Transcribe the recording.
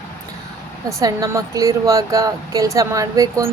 ಸಣ್ಣ ಮಕ್ಕಳಿರುವಾಗ ಕೆಲಸ ಮಾಡಬೇಕು.